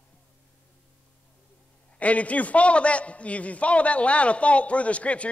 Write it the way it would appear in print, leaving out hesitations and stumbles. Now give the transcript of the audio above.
And if you follow that line of thought through the Scripture,